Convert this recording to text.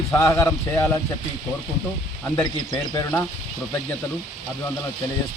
సహకారం చేయాలని చెప్పి కోరుకుంటూ అందరికీ పేరు పేరున కృతజ్ఞతలు, అభివందనలు తెలియజేస్తూ.